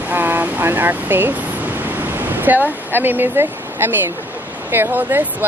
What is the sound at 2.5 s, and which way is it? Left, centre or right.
Speech, right.